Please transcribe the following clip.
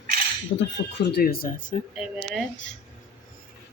Bu da fokurduyor zaten. Evet.